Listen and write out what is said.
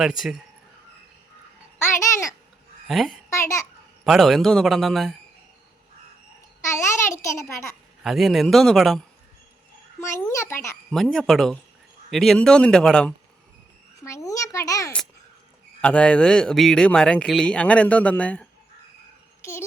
അടിച്ച്? പടണം. ഏ? പട. പടോ? എന്തോന്ന് പടം തന്നെ? കളറടിക്കണ പടം. അത് തന്നെ, എന്തോന്ന് പടം? മഞ്ഞ പടം. മഞ്ഞ പടോ? എടി, എന്തോ നിന്റെ പടം? മഞ്ഞ പടം. അതായത് വീട്, മരം, കിളി, അങ്ങനെ എന്തോ തന്നെ? കിളി.